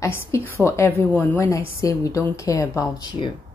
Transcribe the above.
I speak for everyone when I say we don't care about you.